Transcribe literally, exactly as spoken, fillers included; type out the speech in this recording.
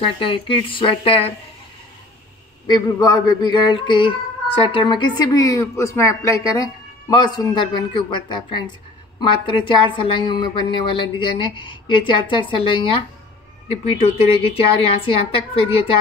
Sweater, kids sweater, baby boy baby girl के sweater में किसी भी उसमें अप्लाई करें, बहुत सुंदर बन के उभरता है फ्रेंड्स। मात्र चार सिलाइयों में बनने वाला डिजाइन है ये। चार चार सिलाइयाँ रिपीट होती रहेगी, चार यहाँ से यहाँ तक, फिर ये चार।